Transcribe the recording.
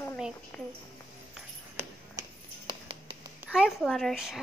Hi Fluttershy.